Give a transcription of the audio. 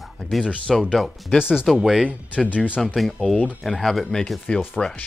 Like, these are so dope. This is the way to do something old and have it make it feel fresh.